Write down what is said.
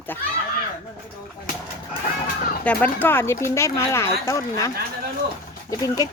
จ้ะ แต่วันก่อนยายพินได้มาหลายต้นนะ ยายพินก็